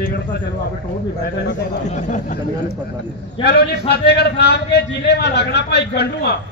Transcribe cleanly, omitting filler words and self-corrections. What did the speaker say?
تاں چلو آپے ٹوہ وی فائدہ نہیں پتہ۔ چلو جی، فتح گڑھ صاحب کے ضلعے ما لگنا بھائی گنڈوا۔